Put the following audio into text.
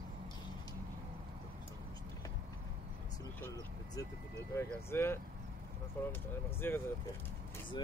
שים את זה תבודד. רגע, זה, אנחנו לא, אני מחזיר את זה לפה. זה.